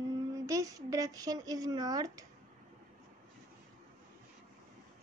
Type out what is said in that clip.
This direction is north.